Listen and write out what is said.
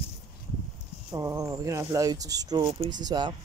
Oh, we're going to have loads of strawberries as well.